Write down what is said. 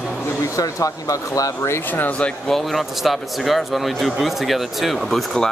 We started talking about collaboration. I was like, well, we don't have to stop at cigars. Why don't we do a booth together too? A booth